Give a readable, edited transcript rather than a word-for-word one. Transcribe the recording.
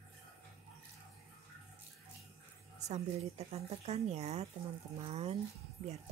Sambil ditekan-tekan ya teman-teman, biar